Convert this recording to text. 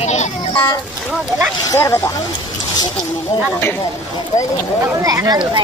13 બધા.